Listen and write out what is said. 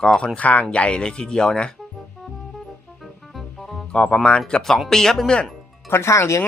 ก็ค่อนข้างใหญ่เลยทีเดียวนะ ก็ประมาณเกือบ2 ปีครับเพื่อนๆค่อนข้างเลี้ยง